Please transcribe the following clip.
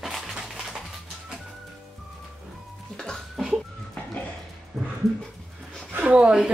Boah.